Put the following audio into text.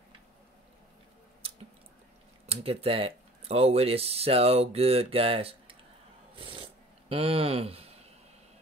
Look at that. Oh, it is so good, guys. Mmm.